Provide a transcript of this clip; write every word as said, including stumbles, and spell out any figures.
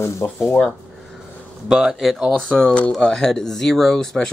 Before, but it also uh, had zero special.